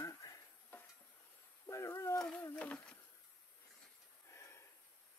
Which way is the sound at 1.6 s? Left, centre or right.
Left.